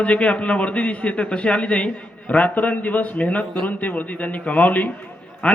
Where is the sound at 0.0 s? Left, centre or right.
Left.